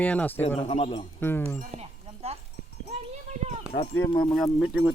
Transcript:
असते बरं. समाज. रात्री मीटिंग.